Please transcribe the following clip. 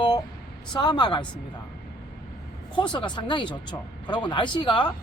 서아마가 있습니다. 코스가 상당히 좋죠. 그리고 날씨가